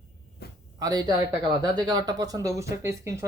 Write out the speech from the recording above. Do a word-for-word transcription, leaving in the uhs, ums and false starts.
আর এটা আরেকটা কালার। যার যে কালারটা পছন্দ অবশ্যই একটা স্ক্রিনশট।